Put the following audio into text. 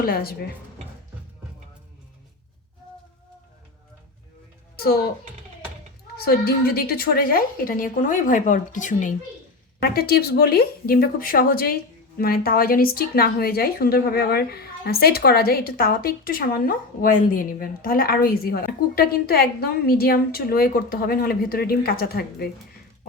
চলে আসবে। So so ডিম যদি একটু ছড়ে যায়, এটা নিয়ে কোনোই ভয় পাওয়ার কিছু নেই। একটা টিপস বলি, ডিমটা খুব সহজেই মানে তাওয়ায় যেন স্টিক না হয়ে যায়, সুন্দরভাবে আবার সেট করা যায়, একটু তাওয়াতে একটু সামান্য অয়েল দিয়ে নেবেন, তাহলে আরও ইজি হয়। আর কুকটা কিন্তু একদম মিডিয়াম টু লোয়ে করতে হবে, নাহলে ভেতরে ডিম কাঁচা থাকবে।